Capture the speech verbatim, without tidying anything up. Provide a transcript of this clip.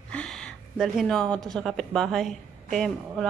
Dalhin na ako to sa kapitbahay. Kaya wala.